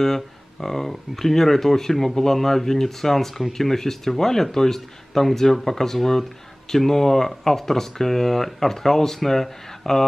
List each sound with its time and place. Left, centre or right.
0.0 s speech: centre